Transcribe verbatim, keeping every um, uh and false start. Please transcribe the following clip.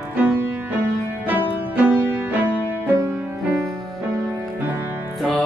The